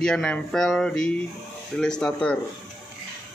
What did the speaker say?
Dia nempel di relay starter.